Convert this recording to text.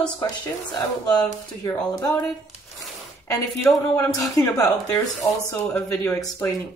Those questions, I would love to hear all about it. And if you don't know what I'm talking about, there's also a video explaining